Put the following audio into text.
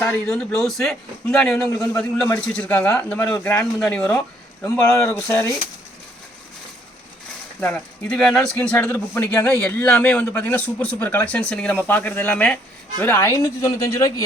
Sorry இது வந்து blouse. முந்தானி வந்து உங்களுக்கு வந்து பார்த்தீங்கன்னா உள்ள மடிச்சு வச்சிருக்காங்க. இந்த மாதிரி ஒரு கிராண்ட் முந்தானி வரும். ரொம்ப அழகாக இருக்கும் சாரி. இதாங்க. இது வேணாலும் ஸ்க்ரீன்ஷாட் எடுத்துட்டு புக் பண்ணிக்காங்க. எல்லாமே வந்து பார்த்தீங்கன்னா super super collections. இன்றைக்கி நம்ம பார்க்குறது எல்லாமே வெறும் 595 ரூபாய்க்கு.